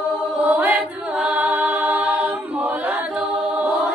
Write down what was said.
Oe tu ham hola do.